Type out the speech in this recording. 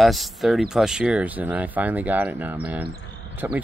Last 30 plus years, and I finally got it now, man. Took me